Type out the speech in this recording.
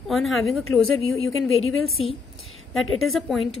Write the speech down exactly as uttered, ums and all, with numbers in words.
On having a closer view, you can very well see that it is a point.